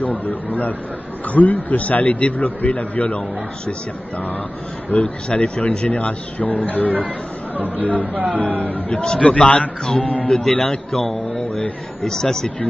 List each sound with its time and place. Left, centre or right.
0.0 s a man's voice: left
5.0 s a man's voice: left
8.0 s speech: right
8.6 s a man's voice: left
9.0 s a man's voice: left
10.5 s a man's voice: centre